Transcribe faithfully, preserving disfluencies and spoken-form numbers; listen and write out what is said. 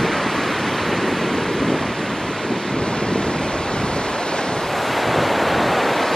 (no speech)